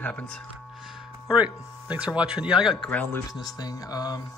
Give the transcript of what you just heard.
Happens. All right, thanks for watching. Yeah, I got ground loops in this thing.